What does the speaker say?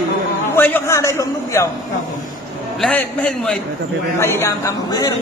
มวยยก5ได้ล้มลูกเดียว ครับผม และให้ไม่ให้มวยพยายามทำไม่ให้